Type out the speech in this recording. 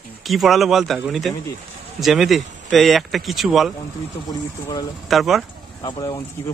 কি পড়ালো বল তা গণিতে? জ্যামিতি। তো এই একটা কিছু বল। অন্তর্বৃত্ত পরিবৃত্ত পড়ালো। তারপর? তারপরে কি করে।